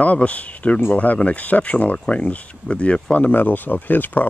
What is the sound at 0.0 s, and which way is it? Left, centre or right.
Speech, left.